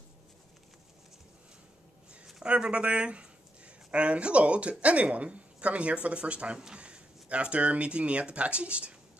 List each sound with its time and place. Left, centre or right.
2.4 s speech: right